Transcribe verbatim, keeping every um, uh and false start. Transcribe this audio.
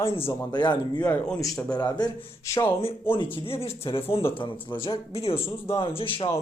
Aynı zamanda yani M I U I on üçte beraber Xiaomi on iki diye bir telefon da tanıtılacak. Biliyorsunuz daha önce Xiaomi